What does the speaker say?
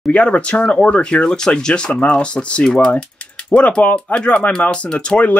We got a return order here. Looks like just a mouse. Let's see why. What up, all? I dropped my mouse in the toilet.